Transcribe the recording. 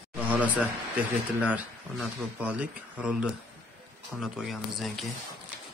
Xudo xohlasa, deflektorlar o'rnatib bo'lib qoldik. Rulni o'rnatib olganimizdan keyin.